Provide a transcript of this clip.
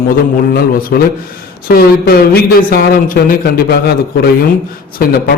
முதல் 3 நாள் வசூல். ஸோ இப்போ வீக் டேஸ் ஆரம்பித்தோடனே கண்டிப்பாக அது குறையும். ஸோ இந்த படம்.